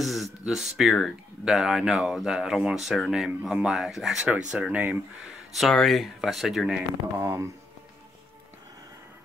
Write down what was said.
This is the spirit that I know that I don't want to say her name. I might accidentally said her name. Sorry if I said your name.